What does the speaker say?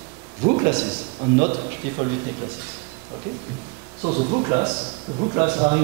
Wu classes and not Stiefel-Whitney classes. Okay? So the Wu class are